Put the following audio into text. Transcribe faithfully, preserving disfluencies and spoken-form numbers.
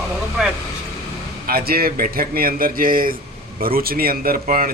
અમારો પ્રયત્ન છે. આજે બેઠકની અંદર જે ભરૂચની અંદર પણ.